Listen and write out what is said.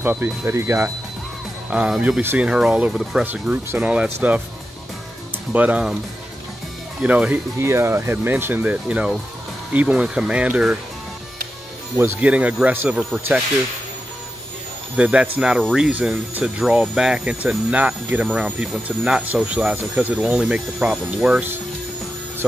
Puppy that he got. You'll be seeing her all over the Pressa groups and all that stuff. But, you know, he had mentioned that, you know, even when Commander was getting aggressive or protective, that's not a reason to draw back and to not get him around people and to not socialize him, because it'll only make the problem worse. So